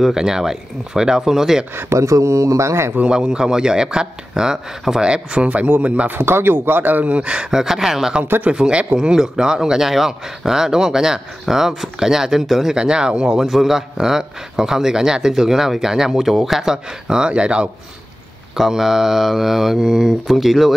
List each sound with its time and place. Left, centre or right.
0.0 s speech: centre
1.9 s speech: right
3.1 s speech: centre
5.0 s speech: right
5.5 s speech: right
6.0 s speech: right
6.6 s a man's voice: right
7.2 s speech: right
7.5 s speech: centre
8.5 s speech: right; by 12.7 s centre
12.7 s speech: right
13.4 s speech: centre; by 17.6 s right
18.6 s speech: centre